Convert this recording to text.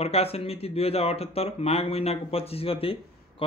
प्रकाशन मिति 2078 माघ महिनाको 25 गते।